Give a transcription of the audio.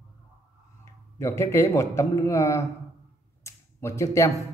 Được thiết kế một chiếc tem.